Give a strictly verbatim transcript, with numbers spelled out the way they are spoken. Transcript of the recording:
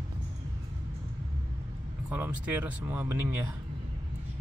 Kolom setir semua bening ya.